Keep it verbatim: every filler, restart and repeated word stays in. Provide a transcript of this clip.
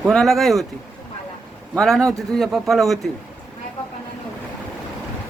कोणाला काय होती? तुम्हाला. मला नव्हती, तुझ्या पप्पाला होती. माझ्या पप्पांना नव्हतं.